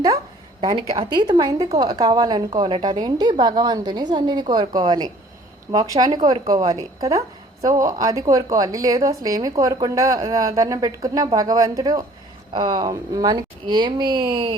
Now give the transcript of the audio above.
దానికి అతీతమైంది కావాలనుకోవాలట. అదేంటి? భగవంతుని సన్నిధి కోరుకోవాలి, మోక్షాన్ని కోరుకోవాలి కదా. సో అది కోరుకోవాలి. లేదు అసలు ఏమీ కోరకుండా దండం పెట్టుకున్న భగవంతుడు మనకి ఏమి